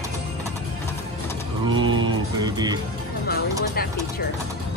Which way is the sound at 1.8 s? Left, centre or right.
Right.